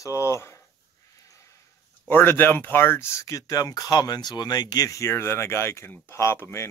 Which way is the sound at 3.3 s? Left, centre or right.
Left.